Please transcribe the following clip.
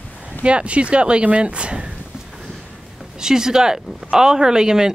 Yeah, she's got ligaments. She's got all her ligaments.